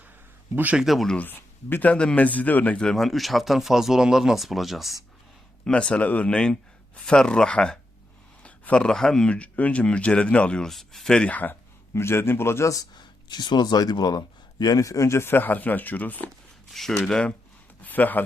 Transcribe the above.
Bu şekilde buluyoruz. Bir tane de mezide örnek verelim. Hani 3 harften fazla olanları nasıl bulacağız? Mesela örneğin ferraha. Ferraha önce mücerredini alıyoruz. Feriha. Mücerredini bulacağız ki sonra zaydi bulalım. Yani önce F harfini açıyoruz. Şöyle F harfi.